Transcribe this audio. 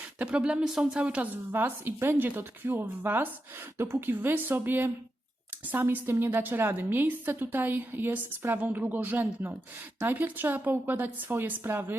Te problemy są cały czas w was i będzie to tkwiło w was, dopóki wy sobie sami z tym nie dacie rady. Miejsce tutaj jest sprawą drugorzędną. Najpierw trzeba poukładać swoje sprawy.